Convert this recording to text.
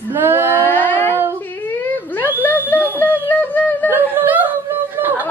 Blow! One, two, blow, blow, blow, blow, blow, blow, blow, blow, blow, blow.